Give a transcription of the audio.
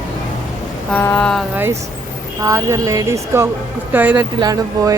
ആ ഗൈസ്, ആദ്യം ലേഡീസ് ടോയ്ലറ്റിലാണ് പോയത്.